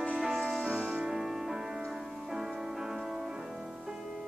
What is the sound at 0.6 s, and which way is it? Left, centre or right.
Music, centre.